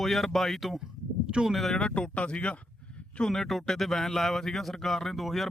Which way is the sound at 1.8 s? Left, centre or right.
Centre.